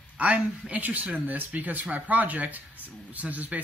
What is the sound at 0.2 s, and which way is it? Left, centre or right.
Speech, right.